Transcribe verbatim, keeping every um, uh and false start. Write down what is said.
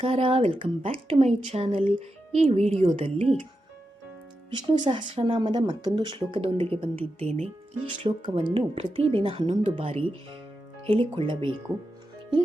ನಮಸ್ಕಾರ, welcome back to my channel. ಈ ವಿಡಿಯೋದಲ್ಲಿ ವಿಷ್ಣು ಸಹಸ್ರನಾಮದ ಮತ್ತೊಂದು ಶ್ಲೋಕದೊಂದಿಗೆ ಬಂದಿದ್ದೇನೆ. ಈ ಶ್ಲೋಕವನ್ನು ಪ್ರತಿದಿನ ಹನ್ನೊಂದು ಬಾರಿ ಹೇಳಿಕೊಳ್ಳಬೇಕು. ಈ.